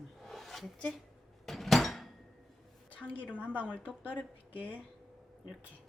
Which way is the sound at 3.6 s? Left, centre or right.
Left.